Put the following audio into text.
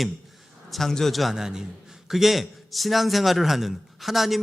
창조주 하나님. 그게 신앙생활을 하는 하나님.